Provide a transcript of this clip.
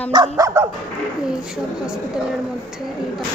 এই সব হসপিটালের মধ্যে।